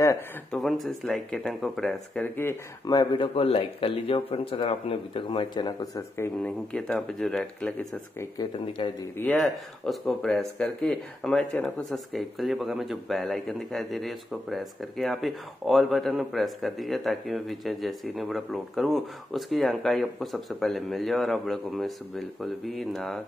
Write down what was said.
है। तो फ्रेंड्स इस लाइक के बटन को प्रेस करके मैं वीडियो को लाइक कर लीजिए। और फ्रेंड्स अगर आपने अभी तक हमारे चैनल को सब्सक्राइब नहीं किया तो यहाँ पे जो रेड कलर की सब्सक्राइब के बटन दिखाई दे रही है उसको प्रेस करके हमारे चैनल को सब्सक्राइब कर लीजिए। बगल में जो बेल आइकन दिखाई दे रही है उसको प्रेस करके यहाँ पे ऑल बटन में प्रेस कर दीजिए ताकि मैं फ्यूचर जैसे ही वीडियो अपलोड करूँ उसकी जानकारी आपको सबसे पहले मिल जाए और आप वीडियो को मिस बिल्कुल भी ना।